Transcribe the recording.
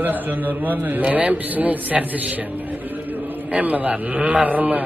Normal. Menem pisini sertişem. Hemme zat normal.